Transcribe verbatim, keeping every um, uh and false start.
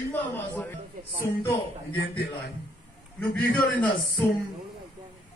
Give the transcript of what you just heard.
Ma ma sum to gen te lai nu bi kharina sum.